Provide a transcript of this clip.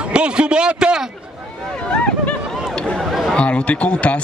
Mãos pro Mota! Ah, vou ter que contar.